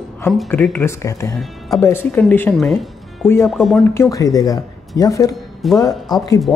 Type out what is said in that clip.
हम credit risk कहते हैं। अब ऐसी कंडीशन में कोई आपका बॉन्ड क्यों खरीदेगा या फिर वह आपकी बॉन्ड।